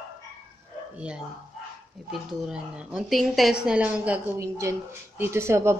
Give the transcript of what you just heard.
Ayan. May pintura na. Unting tiles na lang ang gagawin dyan dito sa baba.